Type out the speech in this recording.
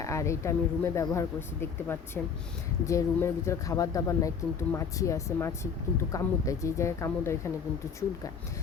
আর এটা আমি রুমে ব্যবহার করছি, দেখতে পাচ্ছেন যে রুমের ভিতরে খাবার দাবার নাই, কিন্তু মাছি আছে, মাছি কিন্তু কামড় দেয়, যে জায়গায় কামড় দেয় ওইখানে কিন্তু চুলকায়।